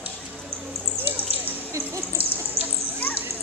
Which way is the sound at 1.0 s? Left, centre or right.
Right.